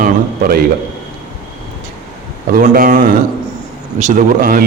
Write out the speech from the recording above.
പറയുക. അതുകൊണ്ടാണ് വിശുദ്ധ ഖുർആനിൽ.